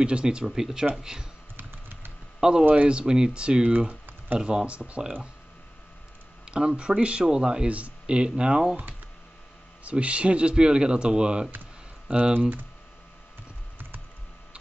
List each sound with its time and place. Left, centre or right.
0.0 s speech: centre
1.6 s typing: right
2.7 s speech: right
6.4 s speech: centre
9.8 s speech: right
12.4 s speech: right